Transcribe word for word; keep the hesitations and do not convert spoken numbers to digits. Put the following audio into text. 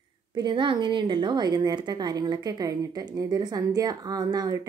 പിന്നെ ഇത് അങ്ങനെയുണ്ടല്ലോ, വൈകുന്നേരത്തെ കാര്യങ്ങളൊക്കെ കഴിഞ്ഞിട്ട് ഇതൊരു സന്ധ്യ ആവുന്ന ആ ഒരു